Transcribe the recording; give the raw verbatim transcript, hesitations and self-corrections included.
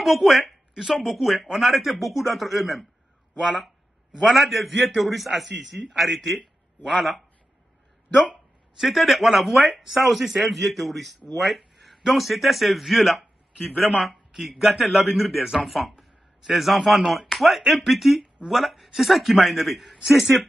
Beaucoup, hein. Ils sont beaucoup, hein. On a arrêté beaucoup d'entre eux-mêmes. Voilà. Voilà des vieux terroristes assis ici, arrêtés. Voilà. Donc, c'était des... Voilà, vous voyez, ça aussi, c'est un vieux terroriste. Vous voyez. Donc, c'était ces vieux-là qui vraiment, qui gâtaient l'avenir des enfants. Ces enfants, non. Ouais, un petit, voilà. C'est ça qui m'a énervé. C'est ces.